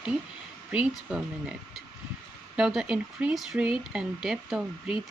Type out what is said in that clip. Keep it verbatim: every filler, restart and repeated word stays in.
Breaths per minute. Now the increased rate and depth of breathing.